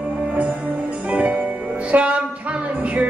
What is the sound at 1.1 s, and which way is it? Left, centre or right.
Music, right.